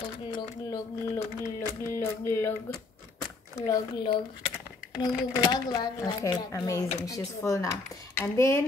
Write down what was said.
Glug, glug, glug, glug, glug, glug, glug, glug, glug, glug, glug. Okay, amazing. She's full now. And then